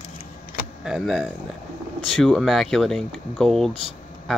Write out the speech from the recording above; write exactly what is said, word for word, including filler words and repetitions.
And then two Immaculate Ink Golds.